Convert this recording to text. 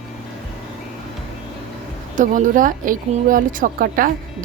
তো বন্ধুরা, এই কুমড়ো আলু ছক্কাটা